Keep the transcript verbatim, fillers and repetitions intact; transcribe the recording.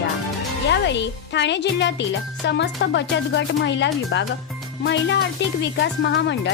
यावेळी ठाणे जिल्ह्यातील समस्त बचत गट महिला विभाग, महिला आर्थिक विकास महामंडळ.